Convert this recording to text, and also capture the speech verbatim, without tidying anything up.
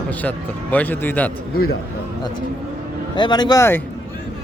পঁচাত্তর। বয়সে দুই দাঁত? দুই দাঁত। আচ্ছা, এই মানিক ভাই।